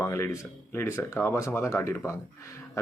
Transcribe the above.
லேடிஸை ஆபாசமாக தான் காட்டியிருப்பாங்க.